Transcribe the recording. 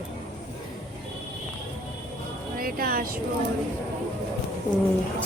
আর এটা আসল। হুম।